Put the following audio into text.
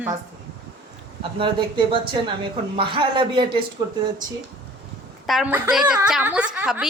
আপনারা দেখতেই পাচ্ছেন আমি এখন মাহালাবিয়া টেস্ট করতে যাচ্ছি। তার মধ্যে এটা চামচ খাবি।